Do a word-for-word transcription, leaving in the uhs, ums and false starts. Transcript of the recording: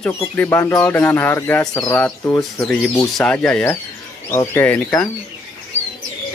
Cukup dibanderol dengan harga seratus ribu saja ya. Oke, ini Kang.